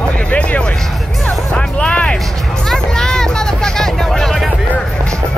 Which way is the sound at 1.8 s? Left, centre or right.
Centre.